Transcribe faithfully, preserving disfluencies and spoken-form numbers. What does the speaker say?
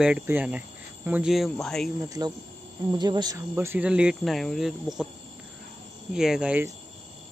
Bed पे जाना है मुझे भाई, मतलब मुझे बस बस इधर लेटना है मुझे बहुत। ये है गाइस।